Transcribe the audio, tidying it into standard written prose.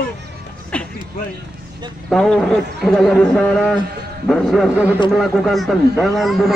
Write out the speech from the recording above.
Taufik kita lihat di sana bersiap-siap untuk melakukan tendangan bebas.